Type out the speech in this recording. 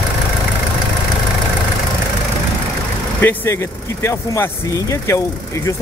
Perceba que tem uma fumacinha, que é justamente.